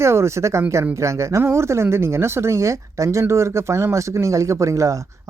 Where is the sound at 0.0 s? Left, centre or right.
Right.